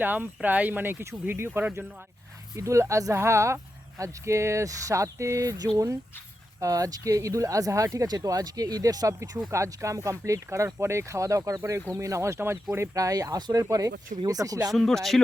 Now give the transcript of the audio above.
প্রায় মানে কিছু ভিডিও করার জন্য। ঈদুল আজহা আজকে 7 জুন, আজকে ঈদুল আজহা, ঠিক আছে। তো আজকে ঈদের সব কিছু কাজ কাম কমপ্লিট করার পরে, খাওয়া দাওয়া করার পরে, ঘুমিয়ে নামাজ টামাজ পড়ে প্রায় আসরের পরে ভিউটা খুব সুন্দর ছিল।